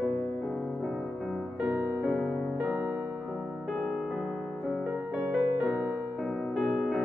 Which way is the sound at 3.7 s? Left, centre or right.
Centre.